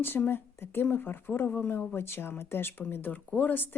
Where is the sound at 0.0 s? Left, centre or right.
Left.